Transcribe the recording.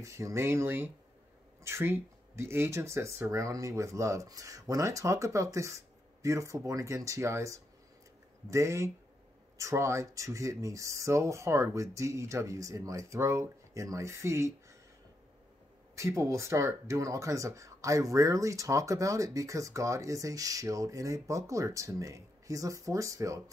Humanely, treat the agents that surround me with love. When I talk about this beautiful born again TIs, they try to hit me so hard with DEWs in my throat, in my feet. People will start doing all kinds of stuff. I rarely talk about it because God is a shield and a buckler to me. He's a force field.